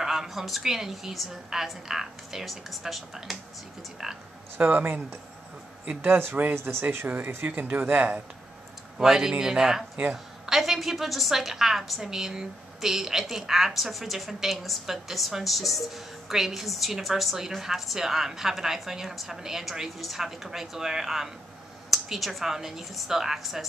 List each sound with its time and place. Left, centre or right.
0.0 s speech: centre
4.6 s speech: right
6.4 s speech: right
6.7 s speech: right
7.1 s speech: right
8.9 s a woman's voice: centre